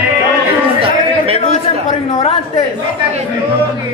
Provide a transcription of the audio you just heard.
Me gusta, me gusta. Por ignorantes.